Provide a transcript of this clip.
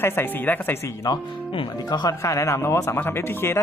ครใส่4ได้ก็ใส่4เนาะอันนี้ก็ค่อนข้างแนะนำนะว่าสามารถทำ FTK ได้